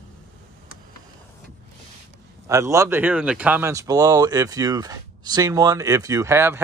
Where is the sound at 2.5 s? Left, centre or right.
Centre.